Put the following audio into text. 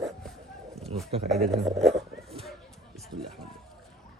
একটা খাই দেখেন। বিসমিল্লাহ।